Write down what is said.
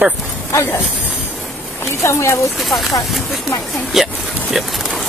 Perfect. Okay. You tell me we have a whiskey foxtrot 619? Yeah. Yep.